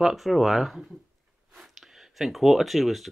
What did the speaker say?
O'clock for a while. I think 1:45 was the